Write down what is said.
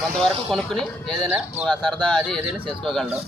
కొంతవరకు కొనుక్కుని ఏదైనా ఒక సరదా అది ఏదైనా చేసుకోగలడు.